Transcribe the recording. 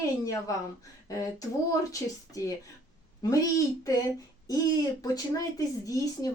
Вам, творчості, мрійте і починайте здійснювати.